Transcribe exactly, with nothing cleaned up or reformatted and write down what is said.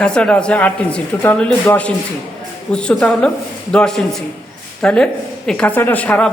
খাঁচাটা আছে আট ইঞ্চি, টোটাল হলো দশ ইঞ্চি, উচ্চতা হলো দশ ইঞ্চি। তাহলে এই খাঁচাটা সারা।